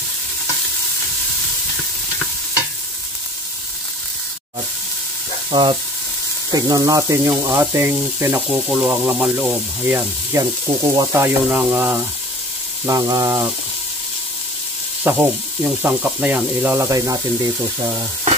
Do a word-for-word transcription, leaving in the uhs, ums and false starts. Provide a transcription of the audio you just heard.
At, at tignan natin yung ating pinakukuluang laman loob. Ayan, yan, kukuha tayo ng, uh, ng uh, sahog, yung sangkap na yan, ilalagay natin dito sa.